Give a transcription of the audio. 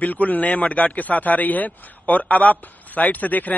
बिल्कुल नए मडगार्ड के साथ आ रही है। और अब आप साइड से देख रहे